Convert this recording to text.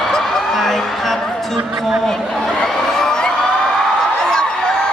Hi ครับทุกคน。